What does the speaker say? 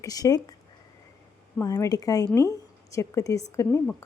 షేక్. మామిడికాయని చెక్కు తీసుకుని ముక్కలు.